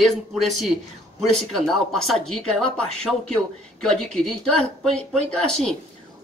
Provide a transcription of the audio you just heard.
Mesmo por esse canal, passar dica, é uma paixão que eu adquiri. Então é assim.